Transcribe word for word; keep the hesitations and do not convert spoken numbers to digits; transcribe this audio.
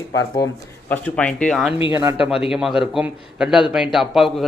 பார்ப்போம். First point, ஆன்மீக நாட்டம் அதிகமாக இருக்கும். ரெண்டாவது பாயிண்ட்டு, அப்பாவுக்கு.